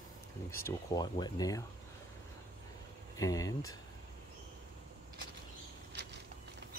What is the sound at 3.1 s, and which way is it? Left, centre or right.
Speech, centre.